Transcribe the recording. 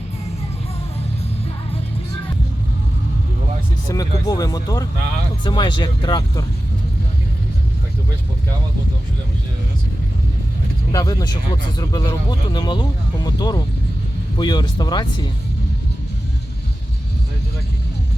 Семикубовий мотор, ну, це майже як трактор. Tak to budeš potkávat potom všude možně. Да, видно, що хлопці зробили роботу немалу по мотору, по його реставрації. Tady to taky.